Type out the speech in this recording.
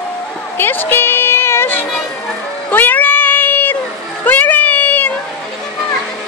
Kish, kish! Kuya Rain! Kuya Rain!